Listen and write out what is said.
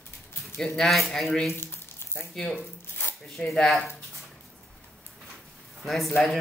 Good night, Angry. Thank you. Appreciate that. Nice legend.